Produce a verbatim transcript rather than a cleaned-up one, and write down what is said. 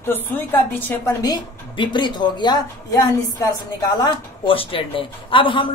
तो सुई का विक्षेपण भी विपरीत हो गया। यह निष्कर्ष निकाला ओर्स्टेड ने। अब हम।